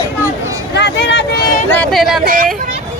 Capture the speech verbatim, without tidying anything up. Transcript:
Radhe Radhe. Radhe Radhe.